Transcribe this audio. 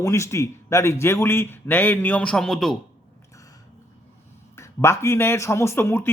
19টি দাঁড়ি, যেগুলি ন্যায়ের নিয়মসম্মত। বাকি ন্যায়ের সমস্ত মূর্তি।